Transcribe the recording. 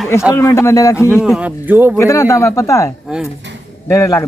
Instalment में लेगा कि? हाँ, अब जो कितना दाम है पता है? 1.5 लाख।